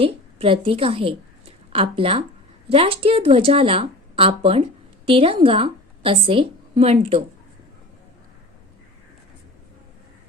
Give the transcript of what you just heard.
प्रतीक आहे. आपला राष्ट्रीय ध्वजाला आपण तिरंगा असे म्हणतो.